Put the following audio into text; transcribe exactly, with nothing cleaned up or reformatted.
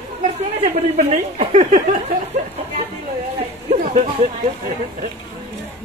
Ngerti ini sih bening-bening. Hati-hati lo ya lagi.